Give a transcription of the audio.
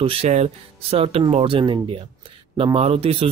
to share certain models in India. Now Maruti